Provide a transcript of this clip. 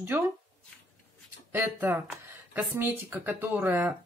Ждем. Это косметика, которая